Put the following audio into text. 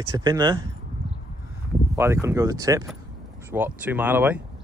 Tip in there. Why they couldn't go the tip? It's what, 2 mile away?